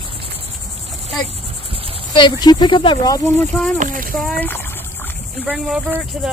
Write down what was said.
Hey, Faber, can you pick up that rod one more time? I'm gonna try and bring him over to the